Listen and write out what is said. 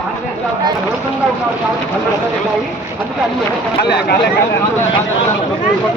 ఆంజనేయ స్వామి రోగంగా ఉన్నాడు కాబట్టి కళ్ళు ఎర్రబడ్డాయి. అందుకే అన్ని.